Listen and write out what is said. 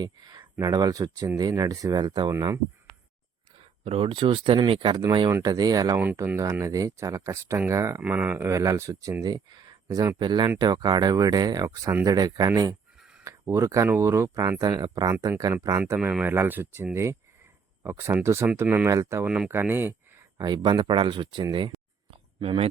నడవాల్సి వచ్చింది. నడిచి వెళ్తూ ఉన్నాం. రోడ్డు చూస్తేనే మీకు అర్థమై ఉంటుంది ఎలా ఉంటుందో అన్నది. చాలా కష్టంగా మనం వెళ్ళాల్సి వచ్చింది. నిజంగా పెళ్ళంటే ఒక అడవిడే, ఒక సందడే. కానీ ఊరు కాని ఊరు, ప్రాంతం కాని ప్రాంతం మేము వెళ్ళాల్సి వచ్చింది. ఒక సంతోషంతో మేము వెళ్తూ ఉన్నాం, కానీ ఇబ్బంది పడాల్సి వచ్చింది. మేమైతే.